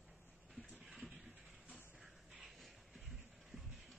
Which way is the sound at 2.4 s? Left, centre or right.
Centre.